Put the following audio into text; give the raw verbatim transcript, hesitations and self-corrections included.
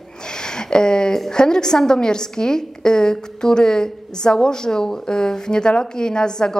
Henryk Sandomierski, który założył w niedalekiej nas